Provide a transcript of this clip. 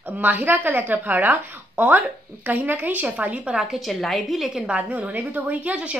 माहिरा का लेटर फाड़ा और कहीं ना कहीं शेफाली पर आके चिल्लाए भी, लेकिन बाद में उन्होंने भी तो वही किया जो।